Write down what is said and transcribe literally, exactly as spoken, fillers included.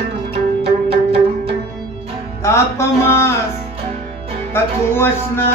तापमास कथु.